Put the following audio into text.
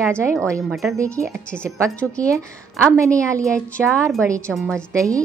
आ जाए। और ये मटर देखिए अच्छे से पक चुकी है। अब मैंने यहाँ लिया है 4 बड़े चम्मच दही।